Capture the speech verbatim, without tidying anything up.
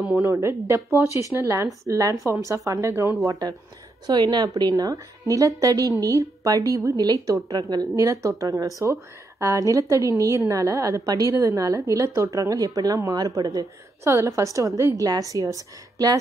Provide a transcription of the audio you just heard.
மூணு உண்டு. Depositional land land forms of underground water. So என்ன அப்படின்னா நிலத்தடி நீர் படிவு நிலைத்தோற்றங்கள், நிலத்தோற்றங்கள். ஸோ நிலத்தடி நீர்னால அது படிகிறதுனால நிலத்தோற்றங்கள் எப்படிலாம் மாறுபடுது. ஸோ அதில் ஃபஸ்ட்டு வந்து கிளாசியர்ஸ். கிளாஸ்.